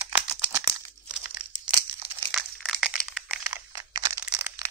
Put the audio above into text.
(no speech)